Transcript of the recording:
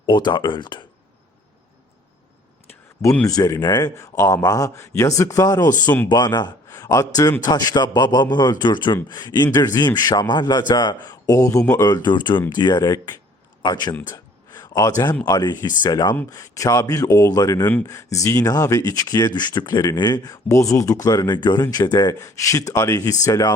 O da öldü. Bunun üzerine ama yazıklar olsun bana. Attığım taşla babamı öldürdüm, indirdiğim şamarla da oğlumu öldürdüm diyerek acındı. Adem aleyhisselam, Kabil oğullarının zina ve içkiye düştüklerini, bozulduklarını görünce de Şit aleyhisselam.